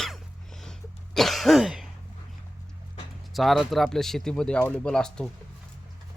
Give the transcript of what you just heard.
चारा तर आपल्या शेतीमध्ये अवेलेबल असतो.